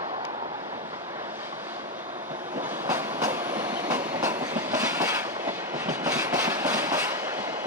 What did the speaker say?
(no speech)